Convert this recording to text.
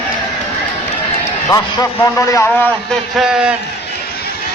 দর্শক মন্ডলী আওয়াজ দিচ্ছেন।